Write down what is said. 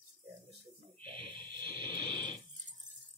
Ya, sumei ta.